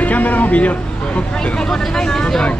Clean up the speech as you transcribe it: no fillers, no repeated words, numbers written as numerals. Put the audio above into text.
キャンベラもビデオ撮ってるの？撮ってないんですよ。